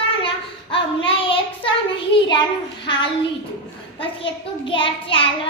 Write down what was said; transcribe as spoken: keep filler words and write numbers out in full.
ને હમણાં એક છે ને હીરાનું હાર લીધું. પછી એ તો ઘેર ચાલવા.